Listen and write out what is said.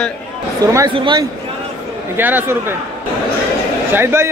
सुरमाई सुरमाई 1100 रुपये। शाहिद भाई।